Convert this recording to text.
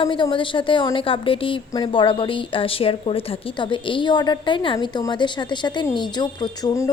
আমি তোমাদের সাথে অনেক আপডেটই মানে বরাবরই শেয়ার করে থাকি, তবে এই অর্ডারটাই না আমি তোমাদের সাথে সাথে নিজেও প্রচণ্ড।